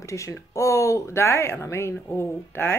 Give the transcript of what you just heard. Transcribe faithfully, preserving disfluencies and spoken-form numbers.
Competition all day, and I mean all day.